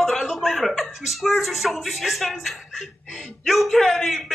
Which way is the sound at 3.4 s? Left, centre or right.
Centre.